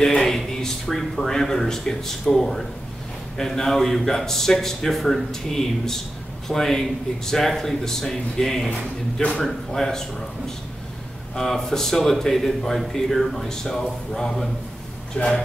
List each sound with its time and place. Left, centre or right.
0.0 s a man's voice: centre
11.3 s a man's voice: centre